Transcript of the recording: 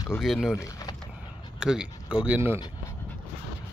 Go get Noonie. Cookie, go get Noonie.